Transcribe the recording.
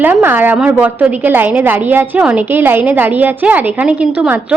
আর আমার বর তো ওদিকে লাইনে দাঁড়িয়ে আছে, অনেকেই লাইনে দাঁড়িয়ে আছে। আর এখানে কিন্তু মাত্র